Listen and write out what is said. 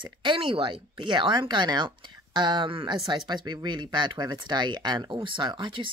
Anyway, but yeah, I am going out. As I say, it's supposed to be really bad weather today, and also I just